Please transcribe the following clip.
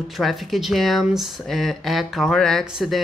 Traffic jams, car accident.